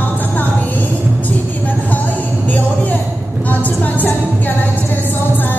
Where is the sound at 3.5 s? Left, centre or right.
Left.